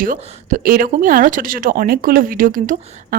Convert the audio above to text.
তো এরকমই আরও ছোটো ছোটো অনেকগুলো ভিডিও কিন্তু।